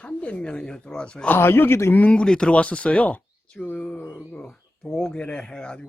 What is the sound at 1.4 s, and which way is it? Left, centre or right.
Speech, left.